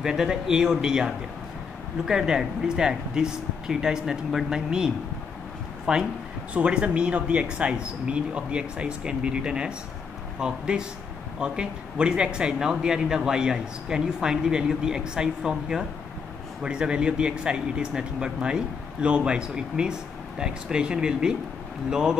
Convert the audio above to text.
Whether the A or D are there. Look at that. What is that? This theta is nothing but my mean. Fine. So what is the mean of the xi's? Mean of the xi's can be written as of this. Okay. What is the xi? Now they are in the yi's. Can you find the value of the xi from here? What is the value of the xi? It is nothing but my log y. So it means the expression will be log